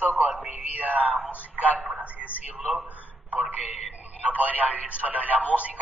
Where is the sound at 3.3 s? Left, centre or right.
Right.